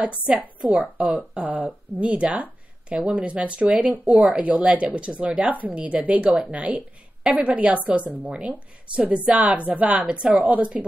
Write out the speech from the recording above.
Except for a Nida, okay, a woman who's menstruating, or a Yoledet, which is learned out from Nida, they go at night. Everybody else goes in the morning. So the Zav, Zava, Mitzora, all those people